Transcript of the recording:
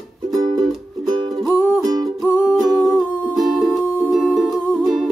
(no speech)